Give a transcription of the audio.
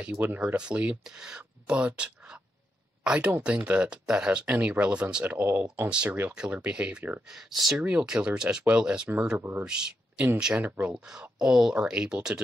He wouldn't hurt a flea. But I don't think that that has any relevance at all on serial killer behavior. Serial killers, as well as murderers in general, all are able to